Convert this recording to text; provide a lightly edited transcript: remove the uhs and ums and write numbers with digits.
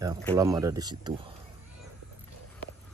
Ya, kolam ada di situ.